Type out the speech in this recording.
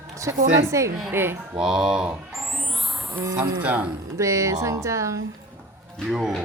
최고 학생. 학생. 네. 와. 상장. 네, 와. 상장. 요.